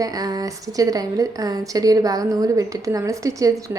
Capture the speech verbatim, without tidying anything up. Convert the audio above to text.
Stitch ചെയ്ത ടൈമിൽ ചെറിയൊരു ഭാഗം നൂല് വിട്ടിട്ട് നമ്മൾ സ്റ്റിച്ച് ചെയ്തിട്ടുണ്ട്.